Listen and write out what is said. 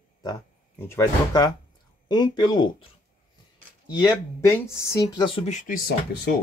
Tá? A gente vai trocar um pelo outro. E é bem simples a substituição, pessoal.